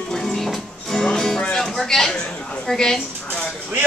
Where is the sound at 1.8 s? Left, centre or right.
Centre.